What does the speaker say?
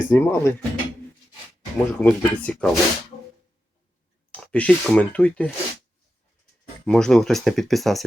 Знімали. Може, комусь буде цікаво. Пишіть, коментуйте. Можливо, хтось не підписався.